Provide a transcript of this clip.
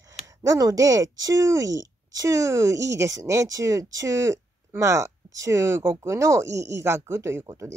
なので、中医ですね。まあ、中国の医学ということで。